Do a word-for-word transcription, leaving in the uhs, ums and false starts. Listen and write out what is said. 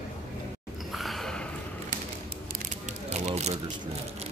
Hello, Burger Stream.